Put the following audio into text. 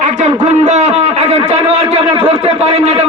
একজন গুন্ডা, একজন জানোয়ারকে আপনারা ধরতে পারেন না।